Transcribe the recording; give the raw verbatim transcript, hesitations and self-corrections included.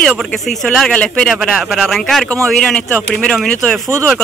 Porque se hizo larga la espera para, para arrancar. ¿Cómo vieron estos primeros minutos de fútbol?